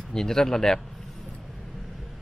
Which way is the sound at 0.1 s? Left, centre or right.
Centre.